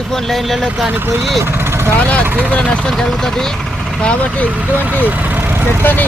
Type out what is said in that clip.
Telephone లైన్లలో కానీ పోయి చాలా తీవ్ర నష్టం జరుగుతుంది. కాబట్టి ఇటువంటి చెట్లని.